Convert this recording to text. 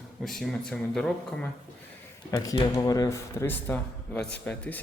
Усіми цими доробками, як я говорив, 325 тисяч.